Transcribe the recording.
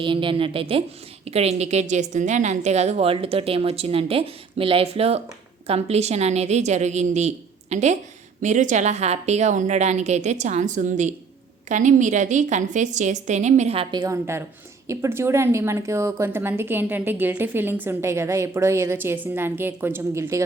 చేయండి అన్నట్టయితే ఇక్కడ ఇండికేట్ చేస్తుంది. అండ్ అంతేకాదు, వరల్డ్ తోటి ఏమొచ్చిందంటే మీ లైఫ్లో కంప్లీషన్ అనేది జరిగింది. అంటే మీరు చాలా హ్యాపీగా ఉండడానికైతే ఛాన్స్ ఉంది. కానీ మీరు అది కన్ఫెస్ చేస్తేనే మీరు హ్యాపీగా ఉంటారు. ఇప్పుడు చూడండి, మనకు కొంతమందికి ఏంటంటే గిల్టీ ఫీలింగ్స్ ఉంటాయి కదా, ఎప్పుడో ఏదో చేసిన దానికి కొంచెం గిల్టీగా.